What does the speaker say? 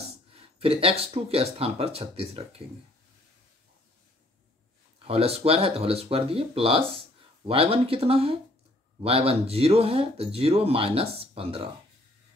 फिर x2 के स्थान पर 36 रखेंगे, होल स्क्वायर है तो होल स्क्वायर दिए, प्लस y1 कितना है, y1 0 है तो 0 माइनस 15।